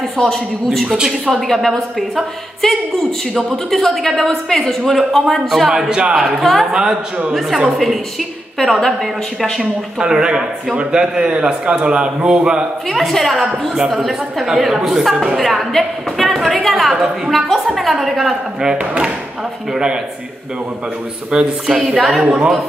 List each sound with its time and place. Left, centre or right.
0.2 s a woman's voice: centre
0.7 s a woman's voice: centre
0.9 s speech: centre
1.3 s speech: centre
3.4 s a woman's voice: centre
5.7 s a woman's voice: centre
6.7 s a woman's voice: centre
9.4 s speech: centre
12.9 s a woman's voice: centre
21.3 s speech: centre
21.8 s a woman's voice: centre